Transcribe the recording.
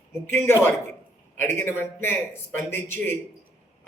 ముఖ్యంగా వారికి అడిగిన వెంటనే స్పందించి.